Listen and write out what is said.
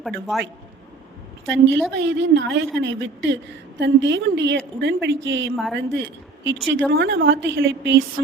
படுவாய். தன் இளவயதின் நாயகனை விட்டு தன் தேவனுடைய உடன்படிக்கையை மறந்து இச்சகமான வார்த்தைகளை பேசும்.